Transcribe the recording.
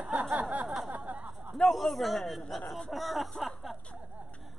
No overhead. What's on first?